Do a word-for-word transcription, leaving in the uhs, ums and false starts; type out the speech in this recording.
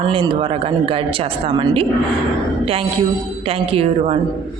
Online ద్వారా కానీ guide చేస్తామండి. Thank you, thank you everyone.